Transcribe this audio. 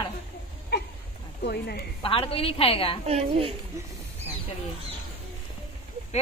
कोई नहीं। पहाड़ कोई नहीं खाएगा। अच्छा, चलिए।